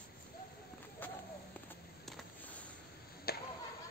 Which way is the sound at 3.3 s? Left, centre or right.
Left.